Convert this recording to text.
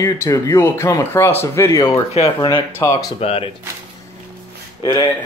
YouTube, you will come across a video where Kaepernick talks about it. It ain't